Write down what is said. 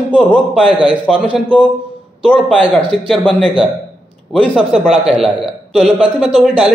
को रोक पाएगा, इस फॉर्मेशन को तोड़ पाएगा स्ट्रक्चर बनने का, वही सबसे बड़ा कहलाएगा। तो एलोपैथी में तो वही।